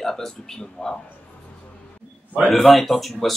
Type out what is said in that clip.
À base de pinot noir. Le vin étant une boisson.